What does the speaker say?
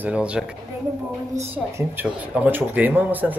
Güzel olacak. Benim boyunuşu. Değil mi? Çok, ama çok değil mi ama sen?